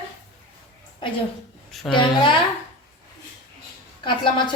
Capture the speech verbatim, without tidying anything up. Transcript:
এই যে ট্যাংরা, কাতলা মাছের।